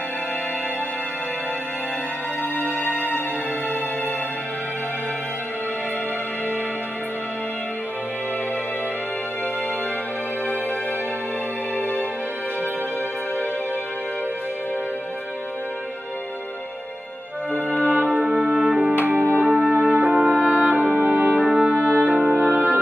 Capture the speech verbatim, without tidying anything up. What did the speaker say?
(no speech)